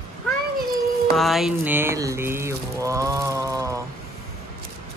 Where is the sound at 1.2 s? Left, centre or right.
Centre.